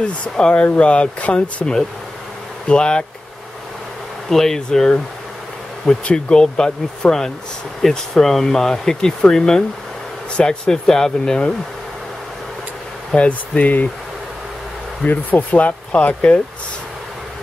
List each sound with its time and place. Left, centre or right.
0.0 s speech: left
2.7 s speech: centre
4.3 s speech: centre
6.0 s speech: centre
13.1 s speech: left
15.0 s speech: left